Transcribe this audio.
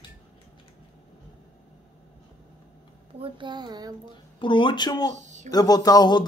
Por último, eu vou estar